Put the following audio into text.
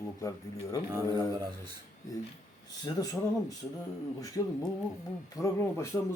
Mutluluklar diliyorum. Amin, Allah razı olsun. Size de soralım. Size de hoş geldin. Bu programa başlamamız.